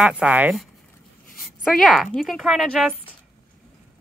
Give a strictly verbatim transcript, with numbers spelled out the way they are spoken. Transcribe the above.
That side. So yeah, you can kinda just